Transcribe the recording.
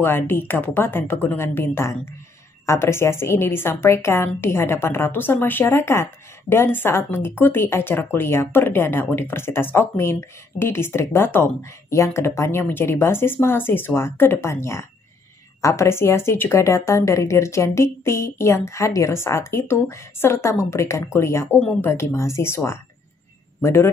Di Kabupaten Pegunungan Bintang. Apresiasi ini disampaikan di hadapan ratusan masyarakat dan saat mengikuti acara kuliah perdana Universitas Okmin di Distrik Batom yang kedepannya menjadi basis mahasiswa kedepannya. Apresiasi juga datang dari Dirjen Dikti yang hadir saat itu serta memberikan kuliah umum bagi mahasiswa. Menurut